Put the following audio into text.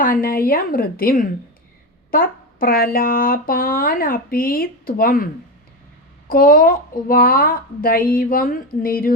തനയമൃതിം തത്പ്രലാപാനപി ത്വം കോ വാ ദൈവം.